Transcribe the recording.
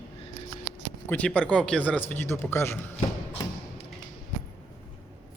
В куті парковки я зараз відійду, покажу.